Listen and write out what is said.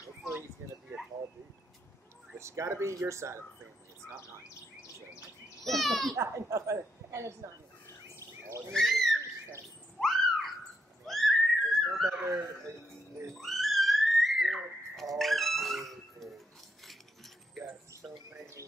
Hopefully he's going to be a tall dude. It's got to be your side of the family. It's not mine. So. Yeah, I know. And it's not his. And it's his side. I mean, there's no better. If you're a tall dude, you got so many.